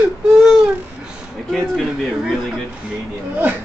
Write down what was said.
That kid's gonna be a really good comedian.